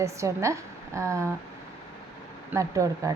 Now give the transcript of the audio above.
Just ഒന്ന് നട്ടു കൊടുക്കാം.